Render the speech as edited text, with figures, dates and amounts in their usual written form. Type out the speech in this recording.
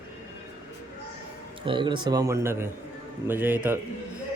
इकडे सभा मंडप आहे, म्हणजे इथं.